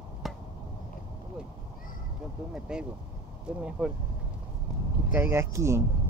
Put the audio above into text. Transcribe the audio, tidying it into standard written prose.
Uy, yo me pego. Es mejor que caiga aquí.